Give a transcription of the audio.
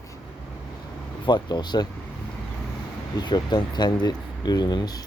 Ufak da olsa hiç yoktan kendi ürünümüz.